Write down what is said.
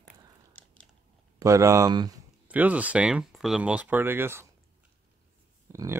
But feels the same for the most part, I guess. And